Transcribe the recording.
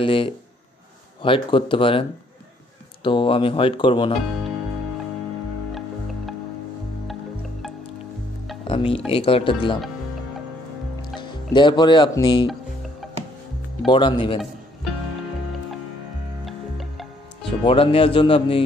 চাইলে হোয়াইট করতে পারেন, তো আমি হোয়াইট করব না, আমি এই কালারটা দিলাম। দেওয়ার পরে আপনি বর্ডার নেবেন। সো বর্ডার নেওয়ার জন্য আপনি